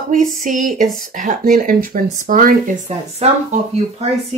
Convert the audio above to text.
What we see is happening and transpiring is that some of you Pisces.